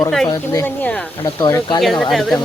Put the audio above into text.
പുറകു ഭാഗത്ത് അവിടെ തുഴക്കാലിന് അടുത്താണ്.